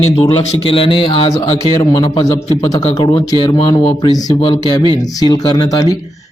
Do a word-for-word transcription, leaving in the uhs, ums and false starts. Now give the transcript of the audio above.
दुर्लक्ष केल्याने आज अखेर मनपा जप्ती पथकाकडून चेअरमन व principal cabin seal करण्यात आली.